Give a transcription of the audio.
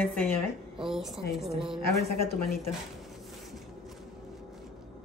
Enséñame. Ahí está. Ahí está. A ver, saca tu manito.